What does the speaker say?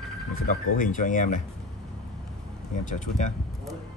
Mình sẽ đọc cấu hình cho anh em này. Anh em chờ chút nhé.